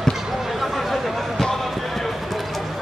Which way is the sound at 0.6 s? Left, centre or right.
Centre.